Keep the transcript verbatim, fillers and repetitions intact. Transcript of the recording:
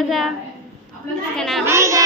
इसका नाम।